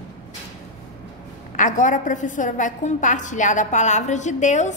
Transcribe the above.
Agora a professora vai compartilhar a palavra de Deus.